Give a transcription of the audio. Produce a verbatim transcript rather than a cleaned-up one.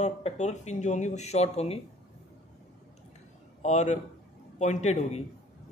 Pectoral fin जो होंगी वो शॉर्ट होंगी और पॉइंटेड होगी।